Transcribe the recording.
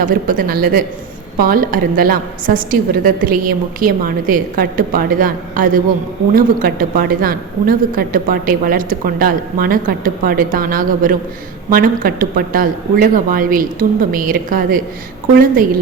தவிர்ப்பது நல்லது. பால் அருந்தலாம். சஷ்டி விரதத்திலேயே முக்கியமானது கட்டுப்பாடுதான். அதுவும் உணவு கட்டுப்பாடுதான். உணவு கட்டுப்பாட்டை வளர்த்து கொண்டால் மன கட்டுப்பாடு தானாக வரும். மனம் கட்டுப்பட்டால் உலக வாழ்வில் துன்பமே இருக்காது. குழந்தை.